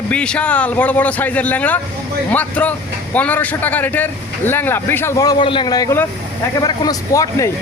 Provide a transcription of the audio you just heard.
বিশাল বড় বড় সাইজের ল্যাংড়া, মাত্র 1500 টাকা রেটের ল্যাংড়া, বিশাল বড় বড় ল্যাংড়া, এগুলো একেবারে কোনো স্পট নেই।